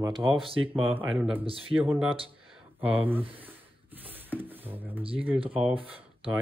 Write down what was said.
Mal drauf, Sigma 100 bis 400. Wir haben Siegel drauf,